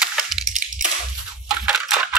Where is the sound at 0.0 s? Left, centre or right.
Centre.